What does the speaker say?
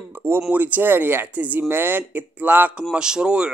وموريتانيا يعتزمان إطلاق مشروع.